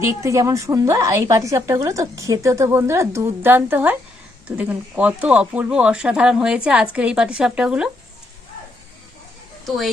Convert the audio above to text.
দেখতে যেমন সুন্দর, আর এই পাটিসাপটাগুলো তো খেতেও তো বন্ধুরা দুর্দান্ত হয়। তো দেখুন কত অপূর্ব অসাধারণ হয়েছে আজকের এই পাটিসাপটাগুলো। তো এই